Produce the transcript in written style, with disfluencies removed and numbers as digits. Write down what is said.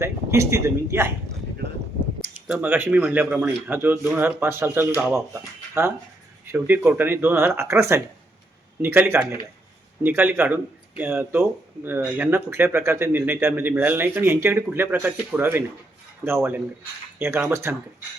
आहे, हीच ती जमीन ती आहे. तर मगाशी मी म्हणल्याप्रमाणे हा जो 2005 सालचा जो दावा होता, हा शेवटी कोर्टाने 2011 साली निकाली काढलेला आहे. निकाली काढून तो यांना कुठल्याही प्रकारचा निर्णय त्यामध्ये मिळाला नाही, कारण यांच्याकडे कुठल्या प्रकारचे पुरावे नाही गाववाल्यांकडे, या ग्रामस्थांकडे.